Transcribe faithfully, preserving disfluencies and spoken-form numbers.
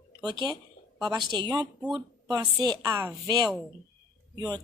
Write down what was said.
Ok? W ap achte yon poud panse avè w. Yon.